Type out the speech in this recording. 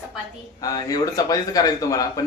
चपाती. हा, एवढं चपातीचं करायचं तुम्हाला पण.